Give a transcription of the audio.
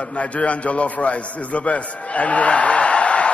Nigerian jollof rice is the best anywhere.